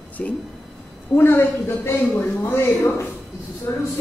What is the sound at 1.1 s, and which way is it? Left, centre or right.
Speech, left.